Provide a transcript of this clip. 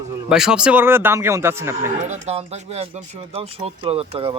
ভাই, সবচেয়ে বড় দাম কেমন চাচ্ছেন আপনি? এটার দাম থাকবে একদম সীমিত দাম, 70,000 টাকা।